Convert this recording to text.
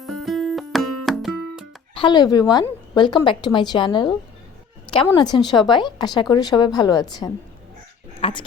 Hello everyone, welcome back to my channel. কেমন আছেন সবাই? আশা করি সবাই ভালো আছেন। আজকে